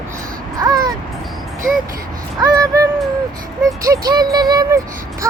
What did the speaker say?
Arabamız tekerlerimiz.